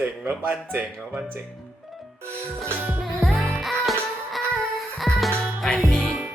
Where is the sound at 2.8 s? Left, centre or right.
Right.